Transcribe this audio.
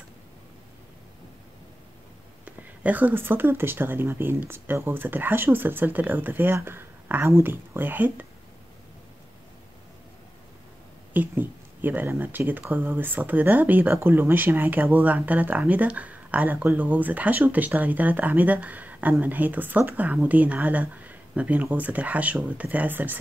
آخر السطر بتشتغلي ما بين غرزة الحشو وسلسلة الارتفاع عمودين، 1 2. يبقى لما بتيجي تكرري السطر ده بيبقى كله ماشي معاكي عبارة عن 3 أعمدة على كل غرزة حشو، بتشتغلي 3 أعمدة. أما نهاية السطر عمودين على ما بين غرزة الحشو وارتفاع السلسلة.